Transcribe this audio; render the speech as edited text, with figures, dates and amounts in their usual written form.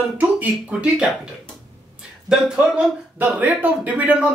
To equity capital. Then third one, the rate of dividend on